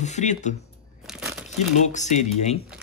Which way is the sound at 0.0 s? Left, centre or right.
Centre.